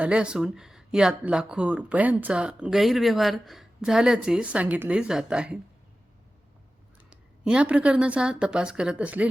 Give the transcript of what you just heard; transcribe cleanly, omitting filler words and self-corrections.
आले असून यात लाखो रुपयांचा गैरव्यवहार झाल्याचे सांगितले जात आहे. या प्रकरणाचा तपास करत असलेल्या.